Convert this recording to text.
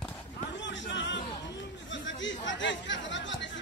Садись, садись, Каса, работай.